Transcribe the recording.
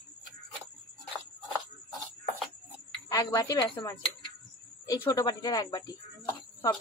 এক বাটি বেসন আছে, এই ছোট বাটিটার এক বাটি। সব।